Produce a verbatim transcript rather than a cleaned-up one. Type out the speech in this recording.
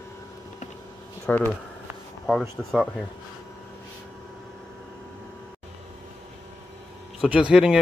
Try to polish this out here. So just hitting it.